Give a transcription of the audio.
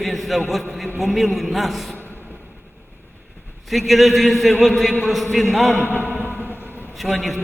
Він сказав: "Господи, помилуй нас". Скільки разів він сказав: "Господи, прости нам", що ніхто.